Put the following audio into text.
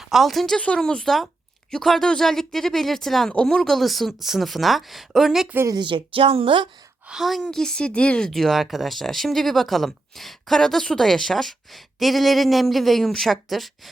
Altıncı sorumuzda yukarıda özellikleri belirtilen omurgalı sınıfına örnek verilecek canlı hangisidir diyor arkadaşlar. Şimdi bir bakalım. Karada suda yaşar. Derileri nemli ve yumuşaktır.